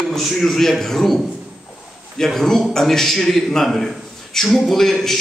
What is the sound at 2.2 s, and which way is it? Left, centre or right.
A man's voice, centre.